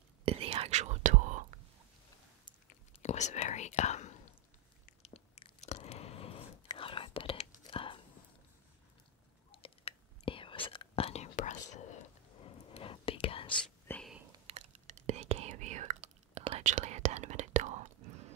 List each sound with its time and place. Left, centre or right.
0.2 s whispering: right
2.7 s whispering: left
4.8 s chewing: left
10.2 s whispering: left
14.2 s whispering: right